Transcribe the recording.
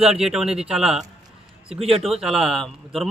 దాడి చేయటం అనేది చాలా సిగ్గుచేటు, చాలా.